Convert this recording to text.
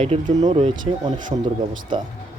রাইডের জন্য রয়েছে অনেক সুন্দর ব্যবস্থা।